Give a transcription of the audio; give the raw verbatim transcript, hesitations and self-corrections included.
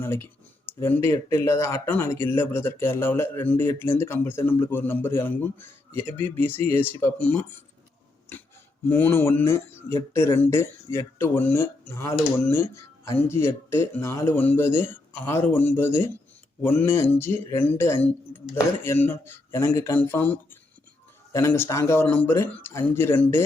நாளைக்கு. ரெண்டு எட்டு இல்லாத ஆட்டம் நாளைக்கு இல்லை பிரதர். கேரளாவில் ரெண்டு எட்டுலேருந்து கம்பல்சரி நம்மளுக்கு ஒரு நம்பர் இறங்கும். AB PC AC பார்ப்போமா? மூணு ஒன்று எட்டு ரெண்டு எட்டு ஒன்று நாலு ஒன்று அஞ்சு எட்டு நாலு ஒன்பது ஆறு ஒன்பது ஒன்று அஞ்சு ரெண்டு அஞ்சு. பிரதர், என்ன எனக்கு கன்ஃபார்ம், எனக்கு ஸ்ட்ராங்காக வர நம்பரு அஞ்சு ரெண்டு.